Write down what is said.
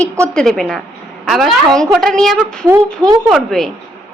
ঠিক করতে দেবে না, আবার শঙ্খটা নিয়ে আবার ফু ফু করবে।